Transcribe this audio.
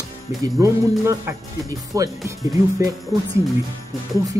Mete non moun nan ak telefòn li. Epi ou fè kontinye pou konfime.